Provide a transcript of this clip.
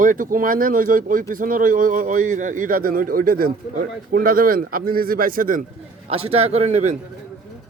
ওই একটু কমায় নেন, ওই যে ওই পিছনের ওই ওই ওই ইটা দেন, ওইটা দেন। কোনটা দেবেন আপনি নিজে বাইসে দেন। 80 টাকা করে নেবেন।